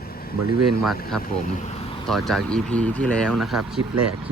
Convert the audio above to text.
บริเวณวัดครับผมต่อจาก EP ที่แล้วนะครับ คลิปแรก